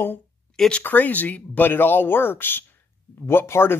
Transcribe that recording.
It's crazy, but it all works. What part of